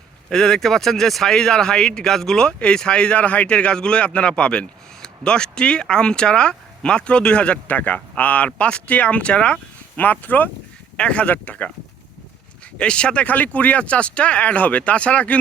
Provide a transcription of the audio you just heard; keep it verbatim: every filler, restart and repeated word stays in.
এই যে দেখতে পাচ্ছেন যে সাইজ আর হাইট গাছগুলো, এই সাইজ আর হাইটের গাছগুলোই আপনারা পাবেন। দশটি আম চারা মাত্র দুই হাজার টাকা, আর পাঁচটি আম চারা মাত্র এক হাজার টাকা। এর সাথে খালি কুরিয়ার চার্জটা অ্যাড হবে, তাছাড়া কিন্তু।